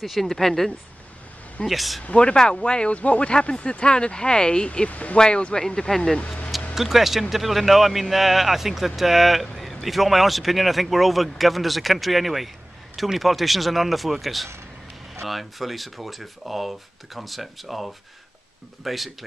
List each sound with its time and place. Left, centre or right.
0.0 s speech: centre
2.1 s speech: left
4.6 s speech: left
5.2 s speech: left
6.7 s speech: centre